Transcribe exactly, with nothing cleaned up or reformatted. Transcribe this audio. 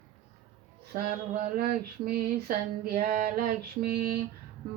Sarvalakshmi Sandhyalakshmi.